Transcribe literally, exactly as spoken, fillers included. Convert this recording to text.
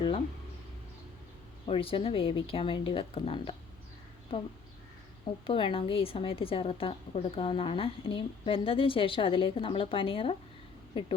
വെള്ളം ഒഴിച്ചൊന്ന് വേവിക്കാൻ വേണ്ടി വെക്കുന്നുണ്ട്. അപ്പം ഉപ്പ് വേണമെങ്കിൽ ഈ സമയത്ത് ചേർത്ത് കൊടുക്കാവുന്നതാണ്. ഇനിയും വെന്തതിന് ശേഷം അതിലേക്ക് നമ്മൾ പനീർ ഇട്ടു.